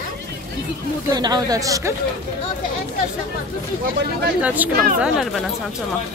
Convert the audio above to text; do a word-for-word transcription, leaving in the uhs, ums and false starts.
كاين عاود هاد الشكل، هاد الشكل غزال البنات، هانتوما.